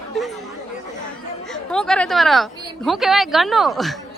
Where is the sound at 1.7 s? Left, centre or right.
Centre.